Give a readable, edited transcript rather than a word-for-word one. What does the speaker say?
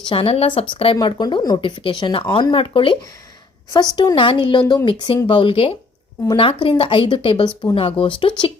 ಚಾನಲ್ನ ಸಬ್ಸ್ಕ್ರೈಬ್ ಮಾಡಿಕೊಂಡು ನೋಟಿಫಿಕೇಷನ್ನ ಆನ್ ಮಾಡ್ಕೊಳ್ಳಿ. ಫಸ್ಟು ನಾನಿಲ್ಲೊಂದು ಮಿಕ್ಸಿಂಗ್ ಬೌಲ್ಗೆ 4ರಿಂದ 5 ಟೇಬಲ್ ಸ್ಪೂನ್ ಆಗುವಷ್ಟು ಚಿಕ್ಕ